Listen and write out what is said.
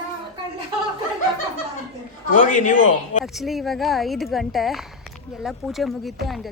ಹೋಗಿ ನೀವು. ಆ್ಯಕ್ಚುಲಿ ಇವಾಗ 5 ಗಂಟೆ, ಎಲ್ಲ ಪೂಜೆ ಮುಗೀತು ಆ್ಯಂಡ್.